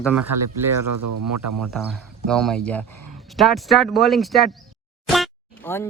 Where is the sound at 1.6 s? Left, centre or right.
Centre.